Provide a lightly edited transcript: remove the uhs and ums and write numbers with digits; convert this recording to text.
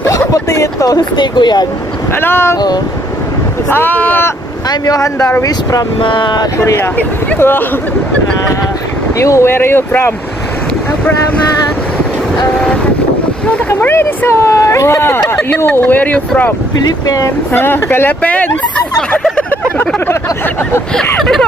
Pati ito, sa Stigo yan. Hello! Oh. I'm Johan Darwish from Korea. You, where are you from? I'm from Camarines Sur. Wow. You, where are you from? Philippines. Huh? Philippines!